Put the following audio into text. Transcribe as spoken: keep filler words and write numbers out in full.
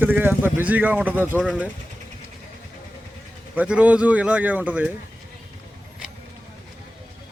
ఎంత బిజీగా ఉంటుందో చూడండి. ప్రతిరోజు ఇలాగే ఉంటుంది.